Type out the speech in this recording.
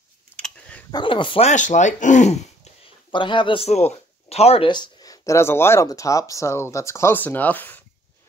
I don't have a flashlight, but I have this little TARDIS that has a light on the top, so that's close enough.